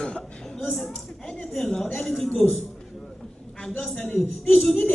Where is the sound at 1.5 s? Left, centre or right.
Centre.